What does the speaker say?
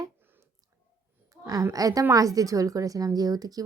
এটা মাছ দিয়ে ঝোল করেছিলাম, যেহেতু কি।